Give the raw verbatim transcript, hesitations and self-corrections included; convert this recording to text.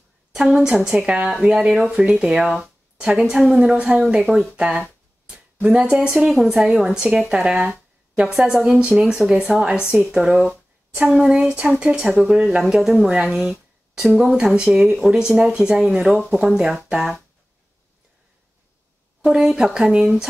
창문 전체가 위아래로 분리되어 작은 창문으로 사용되고 있다. 문화재 수리공사의 원칙에 따라 역사적인 진행 속에서 알 수 있도록 창문의 창틀 자국을 남겨둔 모양이 준공 당시의 오리지널 디자인으로 복원되었다. 홀의 벽화는.